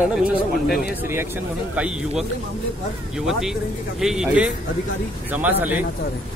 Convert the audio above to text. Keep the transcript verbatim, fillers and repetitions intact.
Spontaneous reaction म्हणून काही युवक युवती हे इथे जमा झाले.